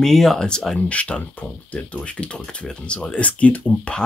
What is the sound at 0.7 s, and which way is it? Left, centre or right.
Speech, left.